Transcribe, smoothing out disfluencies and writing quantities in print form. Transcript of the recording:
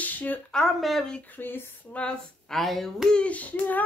You a Merry Christmas. I wish you.